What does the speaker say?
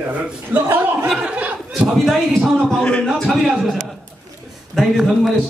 ल अब छवि दाई रिसाउन पाउनुहुन्न, छवि राज ओझा दाइले झन् मैले।